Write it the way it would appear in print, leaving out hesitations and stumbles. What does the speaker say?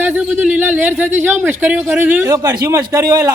છે બધું લીલા લહેર થતી છે, મશ્કરીઓ કરે છે. એ તો કરશી મશ્કરી હોય.